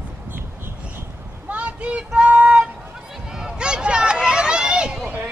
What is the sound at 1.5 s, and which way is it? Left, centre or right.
Child singing, right.